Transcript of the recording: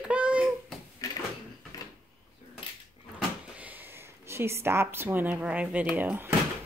Crawling. She stops whenever I video.